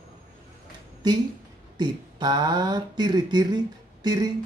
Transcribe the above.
Ti, ti, ta, tirri, tirri, tirri.